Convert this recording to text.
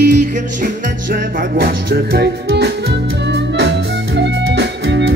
Wicher silne drzewa głaszcze, hej.